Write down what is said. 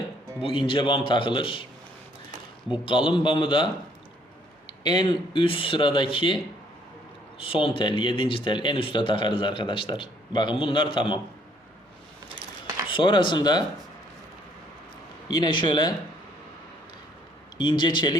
Bu ince bam takılır. Bu kalın bamı da en üst sıradaki son tel, 7. tel en üstte takarız arkadaşlar. Bakın bunlar tamam. Sonrasında yine şöyle ince çelik.